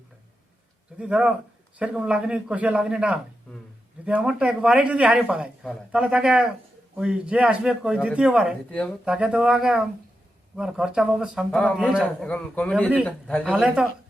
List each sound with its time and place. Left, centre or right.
0.9 s speech: centre
13.4 s speech: centre